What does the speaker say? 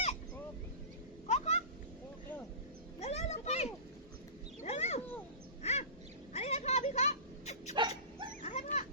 โคกโคก เร็วเร็วลงไป เร็วเร็ว อ่ะอันนี้ให้พ่อพี่โคก อ่ะให้พ่อ